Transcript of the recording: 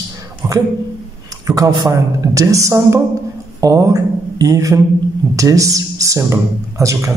Okay, you can find this symbol or even this symbol, as you can.